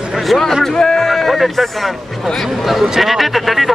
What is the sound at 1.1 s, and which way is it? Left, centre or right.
Speech, centre.